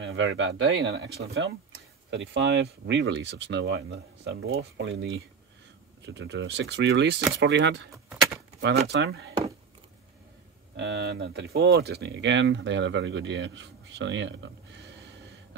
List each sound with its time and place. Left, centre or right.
0.0 s speech: right
7.9 s keys jangling: centre
8.5 s speech: right
10.8 s speech: right